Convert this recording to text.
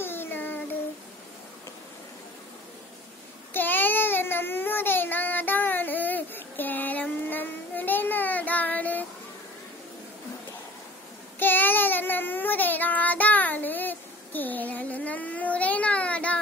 നാട്. കേരളം നമ്മുടെ നാടാണ്, കേരളം നമ്മുടെ നാടാണ്. കേരളം നമ്മുടെ നാടാണ്, കേരളം നമ്മുടെ നാടാണ്.